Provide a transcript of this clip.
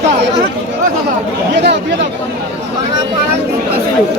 দিয়ে দাও, দিয়ে দাও।